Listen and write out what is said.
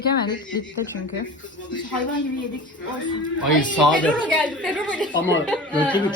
Çekemedik. Bitti çünkü. Hayvan gibi yedik. Olsun. Hayır sağda. Ferrero geldi. Ferrero geldi. Ama götürü.